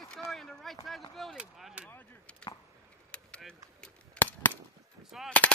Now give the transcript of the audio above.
Story on the right side of the building. Roger. Roger. Hey.